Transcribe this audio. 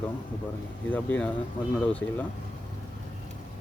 இது பாருங்கள், இது அப்படியே மறுநடவு செய்யலாம்.